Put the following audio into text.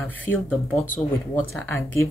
Fill the bottle with water and give.